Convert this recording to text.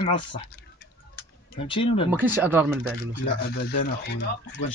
مع الصح، فهمتيني ولا لا؟ ما كاينش اضرار من بعد ولا؟ لا ابدا أخويا.